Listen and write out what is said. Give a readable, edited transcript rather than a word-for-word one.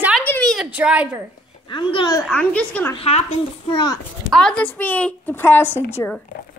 I'm going to be the driver. I'm just going to hop in the front. I'll just be the passenger.